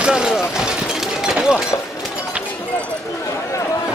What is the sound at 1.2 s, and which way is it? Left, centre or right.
Shatter, centre.